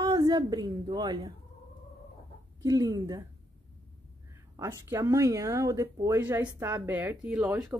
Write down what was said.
Quase abrindo, olha. Que linda. Acho que amanhã ou depois já está aberta e, lógico, eu